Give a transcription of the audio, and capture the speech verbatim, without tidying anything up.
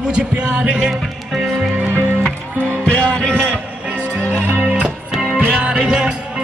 मुझे प्यार है, प्यार है, प्यार है।